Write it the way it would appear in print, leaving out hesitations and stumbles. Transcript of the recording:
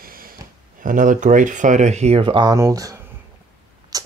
Another great photo here of Arnold.